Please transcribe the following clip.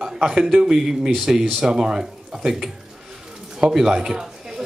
I can do me C's, so I'm all right, I think. Hope you like it.